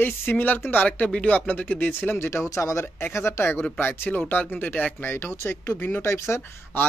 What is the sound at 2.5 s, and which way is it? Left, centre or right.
Speech, left.